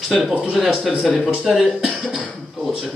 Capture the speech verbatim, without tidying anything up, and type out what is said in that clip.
Cztery powtórzenia, cztery serie po cztery, około trzech.